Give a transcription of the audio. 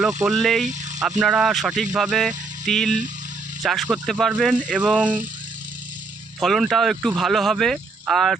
করলেই আপনারা সঠিকভাবে তিল চাষ করতে পারবেন এবং ফলনটাও একটু ভালো হবে। আর।